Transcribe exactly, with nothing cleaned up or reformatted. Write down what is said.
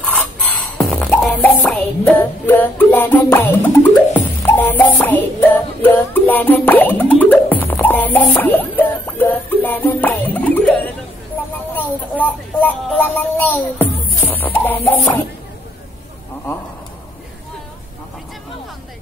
Lemonade, l l lemonade. Lemonade, l l lemonade. Lemonade, l l lemonade. Lemonade, l l lemonade. Lemonade. 어?